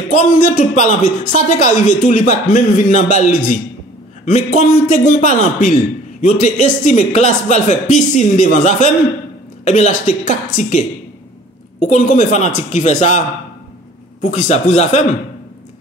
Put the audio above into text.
Kòm gen tout pale anpil, sa te ka rive tou li pat menm vin nan bal li di. Men kòm te gon pale anpil, yo te estime Klass pral fè pisin devan Zafèm, ebyen l achte 4 tikè. Ou konn konbyen fanatik ki fè sa? Poukisa? Pou Zafèm?